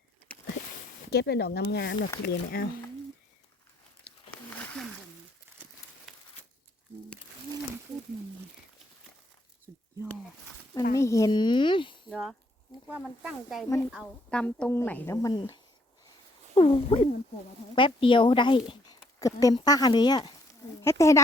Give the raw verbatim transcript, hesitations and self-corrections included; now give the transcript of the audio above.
เก็บเป็นดอกงามๆดอกกิเลนไม่เอา สุดยอด มันไม่เห็น เหรอนึกว่ามันตั้งใจ มัน ไม่เอา ตำตรงไหนแล้วมันโอ้ยแป๊บเดียวได้ เกือบเต็มตาเลยอะให้แต่